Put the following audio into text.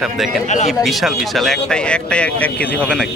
দেখেন কি বিশাল বিশাল, একটাই একটাই 1 কেজি হবে নাকি?